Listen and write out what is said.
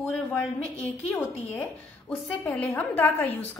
पूरे वर्ल्ड में एक ही होती है, उससे पहले हम द का यूज।